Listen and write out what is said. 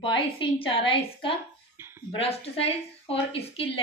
22 inch आ रहा है इसका ब्रस्ट साइज और इसकी।